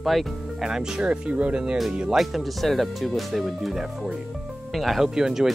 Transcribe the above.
bike, and I'm sure if you wrote in there that you'd like them to set it up tubeless, they would do that for you. I hope you enjoyed.